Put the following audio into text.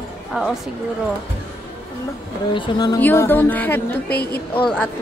Oo, siguro. Presyo na ng bahay You don't have to pay it all at